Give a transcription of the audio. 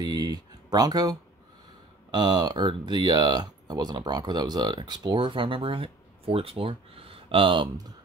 The Bronco, or the, that wasn't a Bronco, that was an Explorer, if I remember right, Ford Explorer.